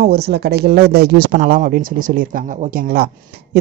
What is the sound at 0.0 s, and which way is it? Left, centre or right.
A man's voice, right.